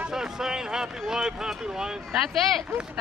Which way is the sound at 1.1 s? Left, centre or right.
Centre.